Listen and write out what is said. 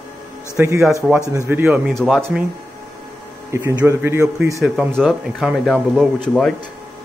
So thank you guys for watching this video. It means a lot to me. If you enjoyed the video, please hit thumbs up and comment down below what you liked.